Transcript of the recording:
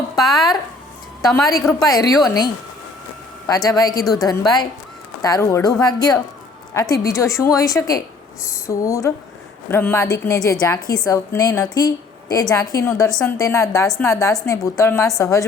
પાર તમારી કૃપાએ રહ્યો નહીં. પાંચાભાઈએ કીધું, ધનબાઈ, તારું વડું ભાગ્ય, આથી બીજો શું હોઈ શકે? સુર બ્રહ્માદિકને જે ઝાંખી સપને નથી તે ઝાંખીનું દર્શન તેના દાસના દાસને ભૂતળમાં સહજ.